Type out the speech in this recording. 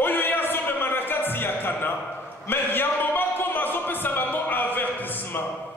Oyo ye azomema na kati ya Kana, mais yambo bakoma, azopesa bango avertissement.